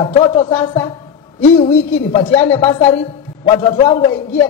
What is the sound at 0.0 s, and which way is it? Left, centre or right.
Speech, centre.